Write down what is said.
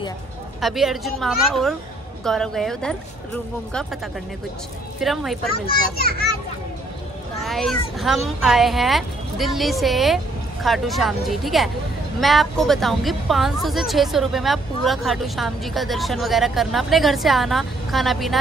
अभी अर्जुन मामा और गौरव गए उधर रूम वूम का पता करने कुछ, फिर हम वहीं पर मिलते हैं। गाइस हम आए हैं दिल्ली से खाटू श्याम जी, ठीक है। मैं आपको बताऊंगी 500 से 600 रुपये में आप पूरा खाटू श्याम जी का दर्शन वगैरह करना, अपने घर से आना, खाना पीना।